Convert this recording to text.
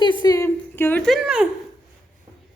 Prensesim, gördün mü?